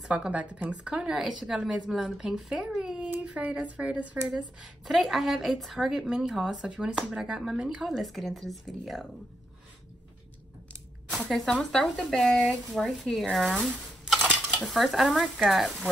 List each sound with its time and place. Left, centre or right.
0.1 s a woman's voice: centre
3.1 s a sound: centre
3.5 s a woman's voice: centre
4.8 s a woman's voice: centre
11.1 s a woman's voice: centre